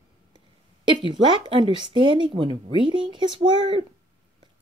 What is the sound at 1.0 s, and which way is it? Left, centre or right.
Speech, right.